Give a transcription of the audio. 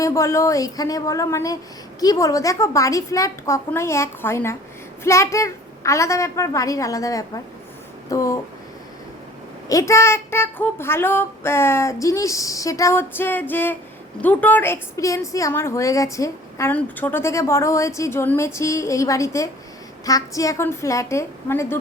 বলো, এইখানে বলো, মানে কি বলবো, দেখো বাড়ি ফ্ল্যাট কখনোই এক হয় না। ফ্ল্যাটের আলাদা ব্যাপার, বাড়ির আলাদা ব্যাপার। তো এটা একটা খুব ভালো জিনিস, সেটা হচ্ছে যে দুটোর এক্সপিরিয়েন্সই আমার হয়ে গেছে। কারণ ছোটো থেকে বড় হয়েছি, জন্মেছি এই বাড়িতে, থাকছি এখন ফ্ল্যাটে, মানে।